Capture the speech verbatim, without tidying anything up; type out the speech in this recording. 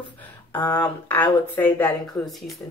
Um, I would say that includes Houston,